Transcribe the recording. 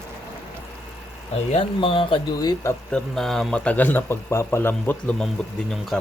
Ayan mga kajuit, after na matagal na pagpapalambot, lumambot din yung